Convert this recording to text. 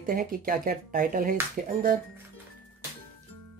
देखते हैं कि क्या क्या टाइटल है इसके अंदर।